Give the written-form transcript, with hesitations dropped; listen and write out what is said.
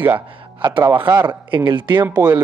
A trabajar en el tiempo del